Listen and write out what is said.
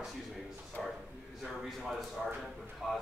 Excuse me, Mr. Sergeant. Is there a reason why the sergeant would cause